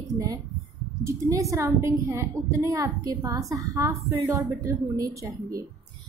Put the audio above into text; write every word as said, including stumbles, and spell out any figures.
देखना है, जितने सराउंडिंग हैं उतने आपके पास half filled orbital होने चाहिए।